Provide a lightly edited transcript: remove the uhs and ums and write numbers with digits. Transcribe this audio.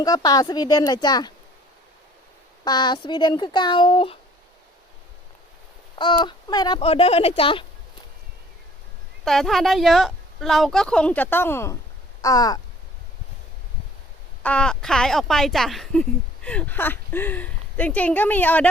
ก็ป่าสวีเดนเลยจ้ะ ป่าสวีเดนคือเก่า เออ ไม่รับออเดอร์นะจ๊ะ แต่ถ้าได้เยอะเราก็คงจะต้อง ขายออกไปจ้ะ จริงๆก็มีออเดอร์